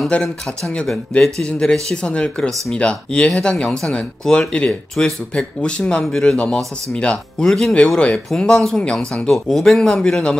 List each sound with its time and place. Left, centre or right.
0.1 s speech: centre